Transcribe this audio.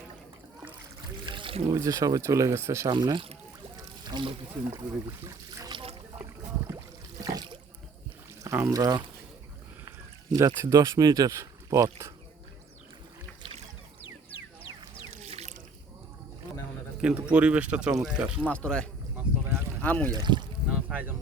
ওই যে সবাই চলে গেছে সামনে, আমরা কিছু করে গেছি। আমরা যাচ্ছি 10 মিনিটের পথ, কিন্তু পরিবেশটা চমৎকার। মাছ তোরায় আমুই।